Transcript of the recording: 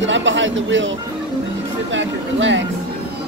I'm behind the wheel, and you sit back and relax.